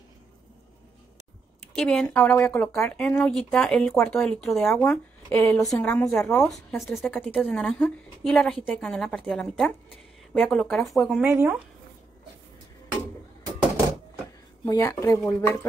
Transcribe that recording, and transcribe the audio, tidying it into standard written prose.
Y bien, ahora voy a colocar en la ollita el cuarto de litro de agua, los 100 gramos de arroz, las 3 tecatitas de naranja y la rajita de canela partida a la mitad. Voy a colocar a fuego medio. Voy a revolver.